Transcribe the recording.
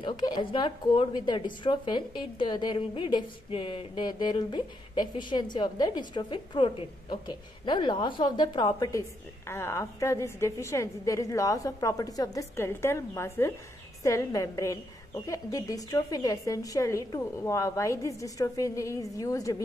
Okay, does not code with the dystrophin, there will be deficiency of the dystrophin protein. Okay, now loss of the properties. After this deficiency, there is loss of properties of the skeletal muscle cell membrane. Okay, the dystrophin essentially, to why this dystrophin is used?